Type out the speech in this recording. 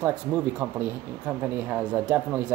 Movie Company has definitely.